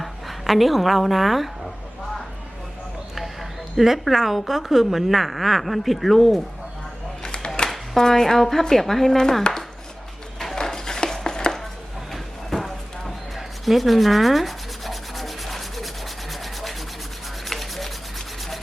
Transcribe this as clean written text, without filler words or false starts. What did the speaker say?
อันนี้ของเรานะ เล็บเราก็คือเหมือนหนามันผิดรูป ปอยเอาผ้าเปียกมาให้แม่หน่อย นิดนึงนะ